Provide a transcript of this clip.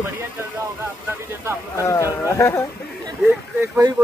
बढ़िया चल रहा होगा आपका भी, जैसा हम लोग का भी चल रहा है। एक वही।